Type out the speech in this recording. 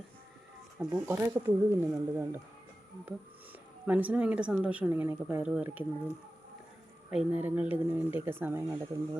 അപ്പം കുറേയൊക്കെ പുഴു തിന്നുന്നുണ്ട്, ഇതുണ്ടോ. അപ്പോൾ മനസ്സിന് ഭയങ്കര സന്തോഷമാണ് ഇങ്ങനെയൊക്കെ പയർ പറിക്കുന്നതും വൈകുന്നേരങ്ങളിൽ ഇതിന് വേണ്ടിയൊക്കെ സമയം കണ്ടെത്തുന്നതും.